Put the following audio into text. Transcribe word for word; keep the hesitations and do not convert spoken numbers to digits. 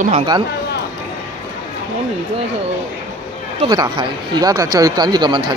咁行緊。媽咪而家就不過但係而家嘅最緊要嘅問題。